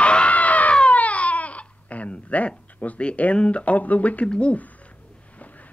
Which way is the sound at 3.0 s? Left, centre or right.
Left.